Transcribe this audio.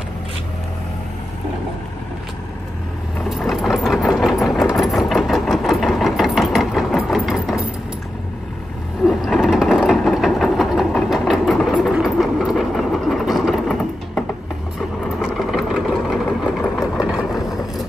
(no speech)